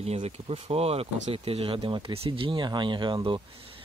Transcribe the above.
Aqui por fora, com certeza já deu uma crescidinha, a rainha já andou.